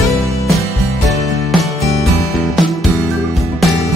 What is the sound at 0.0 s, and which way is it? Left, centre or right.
Music, centre.